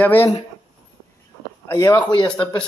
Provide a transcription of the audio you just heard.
Ya ven, ahí abajo ya está empezando.